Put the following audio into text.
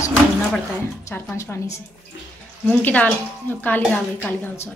इसको धोना पड़ता है 4-5 पानी से। मूंग की दाल, काली दाल, काली दाल सॉरी।